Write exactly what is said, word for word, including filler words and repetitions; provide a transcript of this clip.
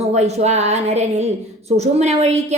വൈശ്വാനരനിൽ സുഷുമ്ന വഴിക്ക്.